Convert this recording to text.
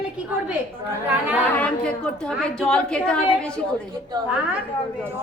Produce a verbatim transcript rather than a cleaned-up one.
কি করবে? প্রাণায়াম করতে হবে, জল খেতে হবে বেশি করে। আর?